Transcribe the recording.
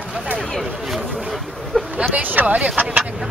Надо еще, Олег, Олег, Олег, давай.